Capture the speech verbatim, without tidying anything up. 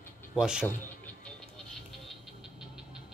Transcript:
Washroom.